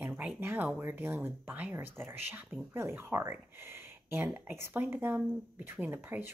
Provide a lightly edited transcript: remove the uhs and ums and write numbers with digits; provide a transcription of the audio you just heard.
And right now we're dealing with buyers that are shopping really hard. And I explained to them between the price